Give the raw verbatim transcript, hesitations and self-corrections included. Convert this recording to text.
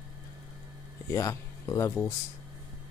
Yeah, levels.